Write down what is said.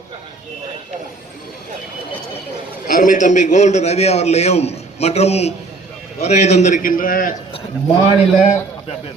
அருமை தம்பி கோல்டு ரவி அவர்களையும் மற்றும் வருகை தந்திருக்கின்ற மாநில.